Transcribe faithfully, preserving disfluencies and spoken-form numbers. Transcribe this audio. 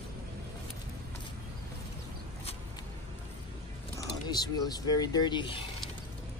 Oh, this wheel is very dirty.